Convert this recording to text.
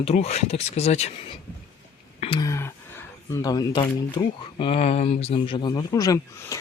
Друг, так сказати. Давній друг, ми з ним вже давно дружимо.